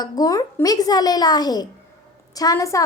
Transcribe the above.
गूळ मिक्स झालेला आहे. छान असा.